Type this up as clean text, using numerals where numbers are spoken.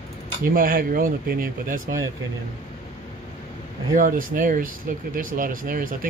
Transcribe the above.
You might have your own opinion, but that's my opinion. And here are the snares. Look, there's a lot of snares. I think.